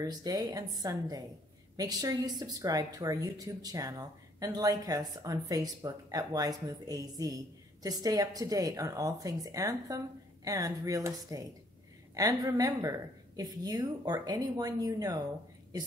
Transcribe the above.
Thursday and Sunday. Make sure you subscribe to our YouTube channel and like us on Facebook at WiseMoveAZ to stay up to date on all things Anthem and real estate. And remember, if you or anyone you know is